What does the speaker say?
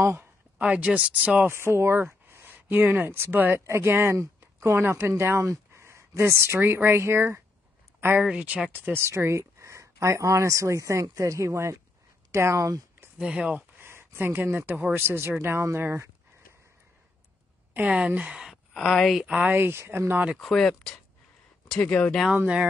I just saw 4 units, but again, going up and down this street right here, I already checked this street. I honestly think that he went down the hill thinking that the horses are down there. And I am not equipped to go down there.